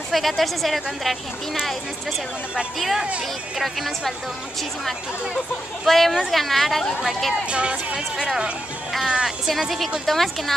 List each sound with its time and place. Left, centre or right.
0.1 s a woman's voice: centre
2.8 s a woman's voice: centre
5.9 s a woman's voice: centre
7.4 s speech: right
9.0 s speech: centre
9.5 s a woman's voice: centre